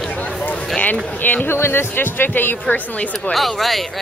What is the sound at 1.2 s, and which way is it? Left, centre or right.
Speech, left.